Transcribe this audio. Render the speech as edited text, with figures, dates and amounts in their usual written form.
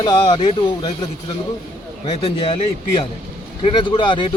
ఆ రేటు రైతులకు ఇచ్చేందుకు ప్రయత్నం చేయాలి, ఇప్పియాలి. ట్రేడర్స్ కూడా ఆ రేటు.